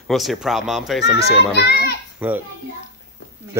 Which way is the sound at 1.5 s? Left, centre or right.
Left.